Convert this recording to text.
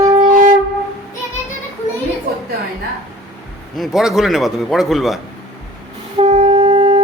করতে হয় না। পরে খুলে নেবা, তুমি পরে খুলবা।